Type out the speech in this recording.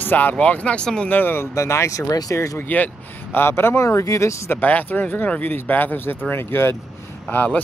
Sidewalk. It's not some of the nicer rest areas we get, but I'm going to review. This is the bathrooms. We're going to review these bathrooms if they're any good. Let's